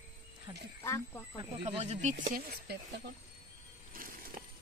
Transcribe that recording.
খাবো, যে দিচ্ছে স্প্রেটা কর।